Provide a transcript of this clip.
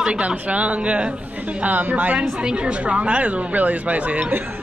Think I'm stronger. Your friends think you're strong. That is really spicy.